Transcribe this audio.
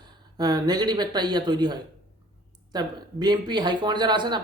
Negative একটা ইয়া তৈরি হয়। তা BNP high command যারা আছে না,